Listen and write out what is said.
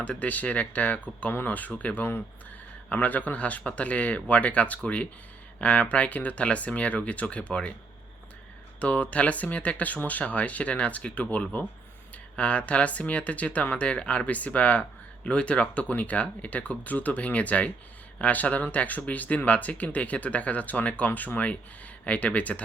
আমাদের দেশের একটা খুব কমন অসুখ এবং আমরা যখন হাসপাতালে ওয়ার্ডে কাজ করি, প্রায় কিন্তু থ্যালাসেমিয়া রোগী চোখে পড়ে। তো থ্যালাসেমিয়াতে একটা সমস্যা হয়, সেটা নিয়ে আজকে একটু বলবো। থ্যালাসেমিয়াতে যেহেতু আমাদের আরবিসি বা লোহিত রক্তকণিকা এটা খুব দ্রুত ভেঙে যায়, সাধারণত 120 দিন বাঁচে, কিন্তু এক্ষেত্রে দেখা যাচ্ছে অনেক কম সময় এটা বেঁচে থাকে।